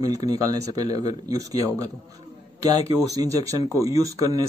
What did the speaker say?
Milk निकालने से पहले अगर यूज़ किया होगा तो क्या है कि उस इंजेक्शन को यूज़ करने।